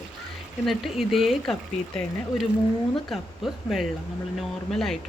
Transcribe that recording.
എന്നിട്ട് ഇതേ കപ്പിൽ തന്നെ ഒരു 3 കപ്പ് വെള്ളം, നമ്മൾ നോർമലായിട്ട്.